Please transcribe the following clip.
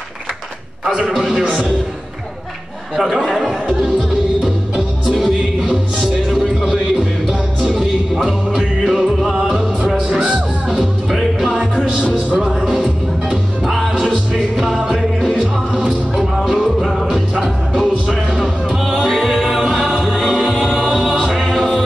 How's everybody doing? Now go ahead. To me, Santa, bring my baby back to me. I don't need a lot of presents to make my Christmas bright. I just need my baby's arms around me tight. Oh, Santa, hear my plea. Santa.